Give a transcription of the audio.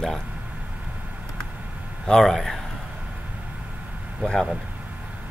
That. All right. What happened?